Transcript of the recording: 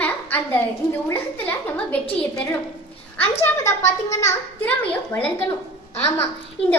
இந்த உலகத்துல நம்ம வெற்றியை பெறணும். அஞ்சாவதா பாத்தீங்கன்னா திறமையை வளர்க்கணும். ஆமா, இந்த